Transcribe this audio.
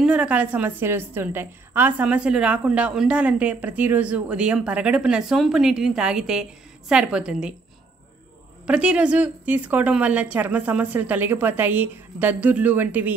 ఎన్నో రకాల సమస్యలు వస్తుంటాయి. ఆ సమస్యలు రాకుండా ఉండాలంటే ప్రతిరోజు ఉదయం పరగడుపున సోంపు నీటిని తాగితే సరిపోతుంది. ప్రతిరోజు తీసుకోవడం వల్ల చర్మ సమస్యలు తొలగిపోతాయి. దద్దుర్లు వంటివి.